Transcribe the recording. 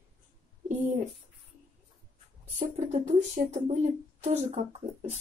И все предыдущие это были тоже как